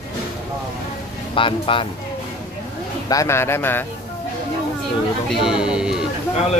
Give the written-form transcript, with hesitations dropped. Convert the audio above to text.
ปั้นปั้น ได้มาได้มา ดี เอาเลย